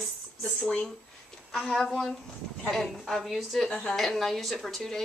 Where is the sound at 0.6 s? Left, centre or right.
Left.